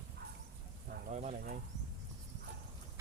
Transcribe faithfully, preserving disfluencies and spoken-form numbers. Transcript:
อ่าลอยมาไหนไง